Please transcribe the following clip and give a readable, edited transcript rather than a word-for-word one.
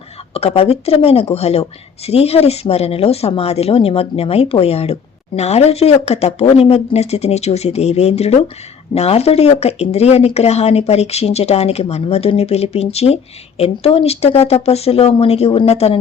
ఒక పవిత్రమైన గుహలో శ్రీహరి స్మరణలో సమాధిలో నిమగ్నమైపోయాడు. నారదుడి యొక్క తపో నిమగ్న స్థితిని చూసి దేవేంద్రుడు నారదుడి యొక్క ఇంద్రియ నిగ్రహాన్ని పరీక్షించటానికి మన్మధుణ్ణి పిలిపించి ఎంతో నిష్ఠగా తపస్సులో మునిగి ఉన్న తన